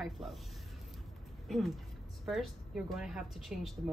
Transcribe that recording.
HiFlow. First, you're going to have to change the